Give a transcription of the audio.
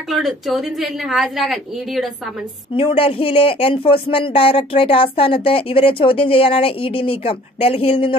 നേതാക്കളോട് ചോദ്യം ചെയ്യലിന് ഹാജരാകാൻ ഇഡിയുടെ സമൻസ്. ന്യൂഡൽഹിയിലെ എൻഫോഴ്സ്മെന്റ് ഡയറക്ടറേറ്റ് ആസ്ഥാനത്ത് ഇവരെ ചോദ്യം ചെയ്യാനാണ് ഇഡി നീക്കം. ഡൽഹിയിൽ നിന്നുള്ള